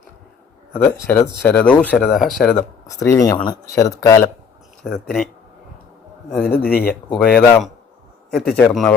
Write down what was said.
അത് ശരത്, ശരദൗ ശരദ ശരദം സ്ത്രീലിംഗമാണ്. ശരത്കാലം, ശരത്തിനെ, അതിന് ദ്വിതീയ. ഉപേതാം എത്തിച്ചേർന്നവർ.